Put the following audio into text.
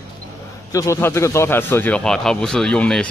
就说它这个招牌设计的话，它不是用那些。